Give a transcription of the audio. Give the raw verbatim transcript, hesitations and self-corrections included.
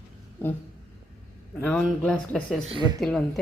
ಹ್ಞೂ, ಒಂದು glass glass ಹೆಸ್ರು ಗೊತ್ತಿಲ್ವಂತೆ.